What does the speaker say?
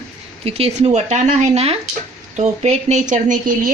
क्योंकि इसमें वटाना है ना, तो पेट नहीं चढ़ने के लिए।